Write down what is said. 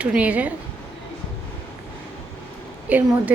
একটু নেড়ে এর মধ্যে।